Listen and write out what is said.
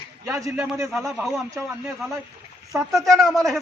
या जिल्ह्यामध्ये झाला, भाऊ आमच्यावर अन्याय झालाय. सातत्यानं आम्हाला हे.